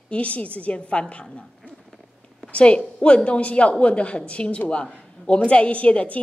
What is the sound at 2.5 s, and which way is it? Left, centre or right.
A woman's voice, left.